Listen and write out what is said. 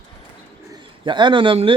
Ya en önemli.